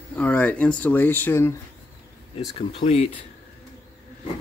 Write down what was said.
All right, installation is complete.